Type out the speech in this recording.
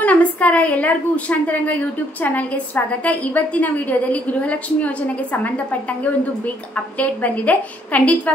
ನಮಸ್ಕಾರ ಎಲ್ಲರಿಗೂ ಉಷಾಂತರಂಗ ಯೂಟ್ಯೂಬ್ ಚಾನಲ್ಗೆ ಸ್ವಾಗತ. ಇವತ್ತಿನ ವಿಡಿಯೋದಲ್ಲಿ ಗೃಹಲಕ್ಷ್ಮಿ ಯೋಜನೆಗೆ ಸಂಬಂಧಪಟ್ಟಂಗೆ ಒಂದು ಬಿಗ್ ಅಪ್ಡೇಟ್ ಬಂದಿದೆ. ಖಂಡಿತವಾಗ್ಲೂ.